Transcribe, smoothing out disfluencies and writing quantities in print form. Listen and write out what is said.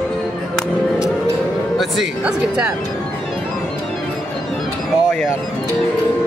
Let's see. That's a good tap. Oh yeah.